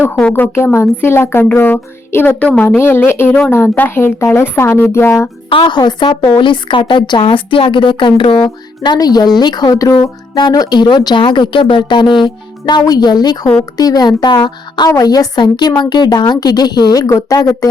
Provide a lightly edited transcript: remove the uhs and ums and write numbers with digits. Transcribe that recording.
ಹೋಗೋಕೆ ಮನ್ಸಿಲ್ಲ ಕಣ್ರೋ, ಇವತ್ತು ಮನೆಯಲ್ಲೇ ಇರೋಣ ಅಂತ ಹೇಳ್ತಾಳೆ ಸಾನ್ನಿಧ್ಯ. ಆ ಹೊಸ ಪೊಲೀಸ್ ಕಾಟ ಜಾಸ್ತಿ ಆಗಿದೆ ಕಣ್ರೋ. ನಾನು ಎಲ್ಲಿಗೆ ಹೋದ್ರು ನಾನು ಇರೋ ಜಾಗಕ್ಕೆ ಬರ್ತಾನೆ. ನಾವು ಎಲ್ಲಿಗೆ ಹೋಗ್ತೀವಿ ಅಂತ ಆ ವಯಸ್ಸು ಸಂಕಿ ಮಂಕಿ ಡಾಂಕಿಗೆ ಹೇಗ್ ಗೊತ್ತಾಗುತ್ತೆ?